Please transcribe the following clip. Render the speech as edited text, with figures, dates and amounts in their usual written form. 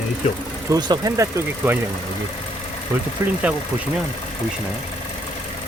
이쪽 조수석 휀다 쪽에 교환이 된 거예요. 여기 볼트 풀린 자국 보시면 보이시나요?